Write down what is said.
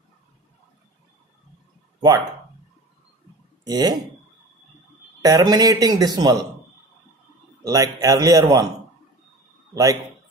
what? A terminating decimal like earlier one, like.